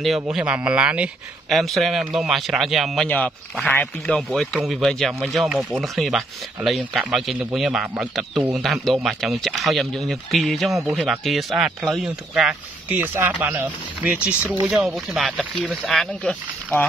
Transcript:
នេះបងប្អូនបាទ ម្លានេះអែមស្រែមម្ដងមកច្រើនជាងមិញប្រហែល2ដង ព្រោះឯត្រង់វាវែងជាងមិញចុះបងប្អូនគ្នាបាទ។ ឥឡូវយើងកាក់បើកចេញទៅវិញបាទ បើកកាត់ទួងតាមដងបាទ ចាំចាក់ហើយចាំយើងគៀអញ្ចឹងបងប្អូនគ្នាបាទ គៀស្អាតផ្លូវយើងធ្វើការគៀស្អាតបានវាជីស្រួលអញ្ចឹងបងប្អូនគ្នាបាទ។ តែគៀមិនស្អាតហ្នឹងគឺ